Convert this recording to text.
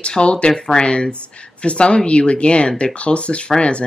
Told their friends, for some of you, again, their closest friends.